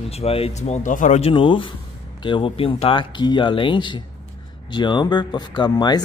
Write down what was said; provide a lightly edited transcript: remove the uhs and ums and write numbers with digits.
A gente vai desmontar o farol de novo, que aí eu vou pintar aqui a lente de amber para ficar mais